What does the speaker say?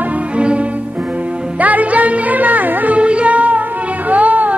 در جمع مهرویان.